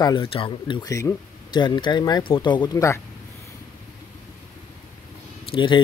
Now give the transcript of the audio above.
Ta lựa chọn điều khiển trên cái máy photo của chúng ta. Vậy thì.